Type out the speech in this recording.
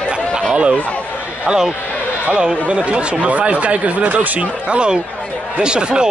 Hallo. Hallo. Hallo, ik ben er trots op hoor. Mijn 5 kijkers willen het ook zien. Hallo. Dit is een vlog.